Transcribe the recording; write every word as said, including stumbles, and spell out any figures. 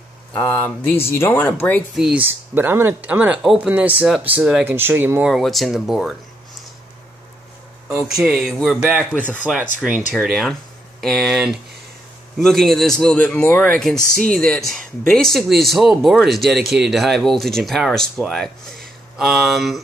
Um, these, you don't want to break these, but I'm gonna I'm gonna open this up so that I can show you more of what's in the board. Okay, we're back with the flat screen teardown, and looking at this a little bit more, I can see that basically this whole board is dedicated to high voltage and power supply. Um,